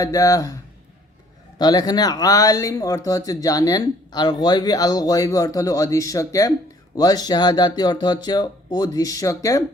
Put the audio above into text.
তাহলে এখানে আলিম অর্থ হচ্ছে জানেন, আর গয়বি আল গয়বি অর্থ হলো অদৃশ্যকে, ওয়াজ শাহাদাতি অর্থ হচ্ছে ও দৃশ্যকে।